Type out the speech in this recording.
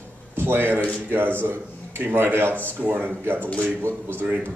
Plan as you guys came right out scoring and got the lead? Was there any